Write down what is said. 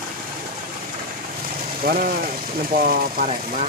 Mana nempo pare mah.